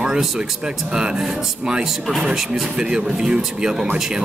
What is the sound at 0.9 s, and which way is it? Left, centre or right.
Speech, centre.